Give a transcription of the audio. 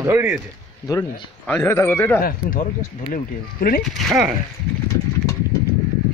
ধরে নিয়েছে, ধরে নিয়েছে। আমি ধরে থাকবো তো এটা। হ্যাঁ, তুমি ধরো, জাস্ট ধরলে উঠে যাবে। তুলে নি। হ্যাঁ।